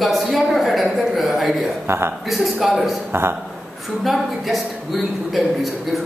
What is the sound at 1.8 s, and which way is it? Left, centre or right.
Speech, right.